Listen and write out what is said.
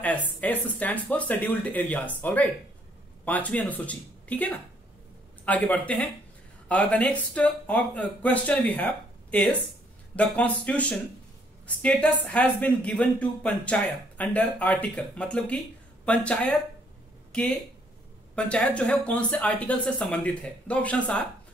S. S stands for scheduled areas. Alright, पांचवी अनुसूची, ठीक है ना। आगे बढ़ते हैं। The next question we have is the constitution status has been given to panchayat under article, मतलब कि पंचायत जो है वो कौन से आर्टिकल से संबंधित है। The options are